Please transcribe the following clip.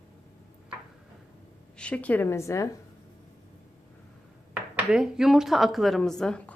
Şekerimizi ve yumurta aklarımızı.